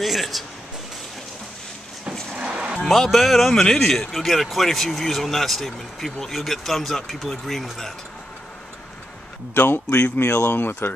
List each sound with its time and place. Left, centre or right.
0.0 s speech: centre
2.3 s a sound: centre
2.8 s speech: centre
9.5 s speech: left